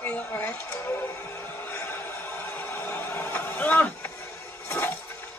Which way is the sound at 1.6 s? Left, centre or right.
Left.